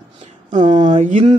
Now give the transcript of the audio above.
இந்த